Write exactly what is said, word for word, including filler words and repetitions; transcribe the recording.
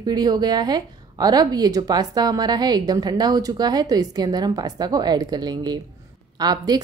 Liquid हो गया है। और अब ये जो पास्ता हमारा है एकदम ठंडा हो चुका है, तो इसके अंदर हम पास्ता को ऐड कर लेंगे। आप देख।